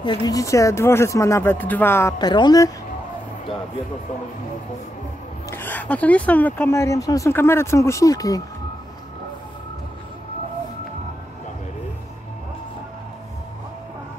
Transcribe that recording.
Jak widzicie, dworzec ma nawet dwa perony. Tak, w jedną stronę, w drugą stronę. A to nie są kamery, ja myślałam, że są kamery, to są głośniki. Kamery.